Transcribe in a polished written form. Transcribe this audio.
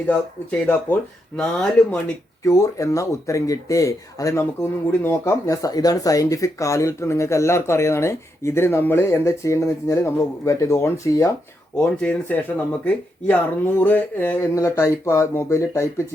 ചെയ്തപ്പോൾ 4 മണിക്കൂർ എന്ന ഉത്തരം കിട്ടി. അത് നമുക്കൊന്നും കൂടി നോക്കാം. ഇതാണ് സയന്റിഫിക് കാൽക്കുലേറ്റർ, നിങ്ങൾക്ക് എല്ലാവർക്കും അറിയാവുന്നതാണ്. ഇതിൽ നമ്മൾ എന്താ ചെയ്യേണ്ടതെന്ന് വെച്ച് കഴിഞ്ഞാൽ നമ്മൾ മറ്റേത് ഓൺ ചെയ്യാം. ഓൺ ചെയ്തതിന് ശേഷം നമുക്ക് ഈ 600 എന്നുള്ള ടൈപ്പ് മൊബൈലിൽ ടൈപ്പ്.